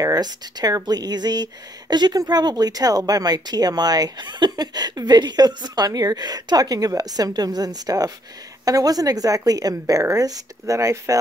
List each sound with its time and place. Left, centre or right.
0.0 s a woman's voice: right